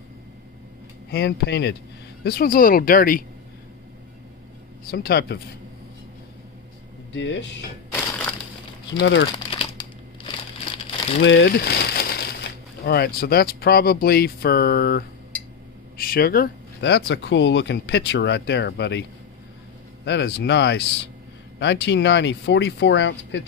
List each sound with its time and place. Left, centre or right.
1.1 s speech: left
4.8 s speech: left
7.2 s speech: left
9.0 s speech: left
9.5 s crumpling: left
11.2 s a sound: left
12.8 s speech: left
20.1 s speech: left